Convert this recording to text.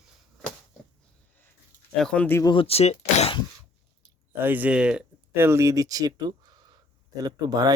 এখন দিব হচ্ছে এই যে তেল দিয়ে দিচ্ছি একটু, তেল একটু বাড়াই।